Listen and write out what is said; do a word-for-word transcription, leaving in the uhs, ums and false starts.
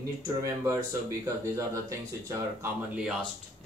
You need to remember, so because these are the things which are commonly asked.